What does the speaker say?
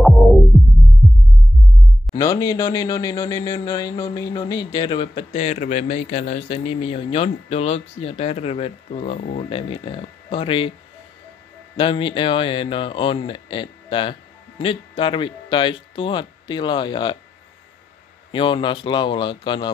No niin, no niin, no niin, no niin, no niin, no niin, no niin, tervepä terve. Meikäläisen nimi on Jonttu Loks ja tervetuloa uuden videon pariin. Tämän videon aiheena on, että nyt tarvittais 1000 tilaajaa Joonas Laulaa kanavalle.